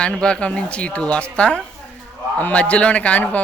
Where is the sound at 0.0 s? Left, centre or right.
Centre.